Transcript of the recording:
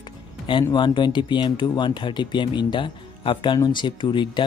and 1:20 PM to 1:30 PM in the afternoon shift to read the